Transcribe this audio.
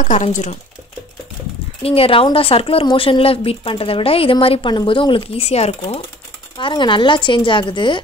கரைஞ்சிரும். நீங்கள் ரவுண்டாக சர்க்குலர் மோஷனில் பீட் பண்ணுறதை விட இது மாதிரி பண்ணும்போது உங்களுக்கு ஈஸியாக இருக்கும். பாருங்கள், நல்லா சேஞ்ச் ஆகுது.